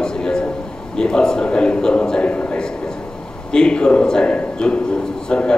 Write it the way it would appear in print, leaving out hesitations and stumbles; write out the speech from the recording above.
भइसकेको छ। नेपाल सरकारले कर्मचारी खटाइसकेको छ। त्यही कर्मचारी जो सरकार।